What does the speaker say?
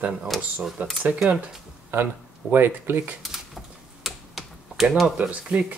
Then also that second, and wait, click. Okay, now there is click.